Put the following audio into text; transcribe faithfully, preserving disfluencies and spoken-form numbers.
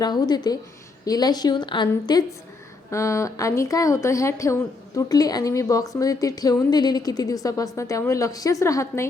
राहू देते, हिला शिवून आणतेच. आणि काय होतं, ह्या ठेवून तुटली आणि मी बॉक्समध्ये ती ठेवून दिलेली किती दिवसापासून, त्यामुळे लक्षच राहत नाही.